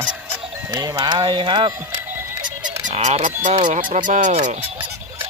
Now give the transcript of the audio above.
นี่หมาอะไรครับ หมารับเบอร์ครับรับเบอร์